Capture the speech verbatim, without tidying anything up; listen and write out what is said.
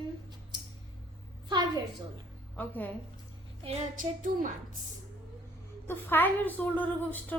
Five years old. ওকে। এটা হচ্ছে two months. তো five years old ওরকম।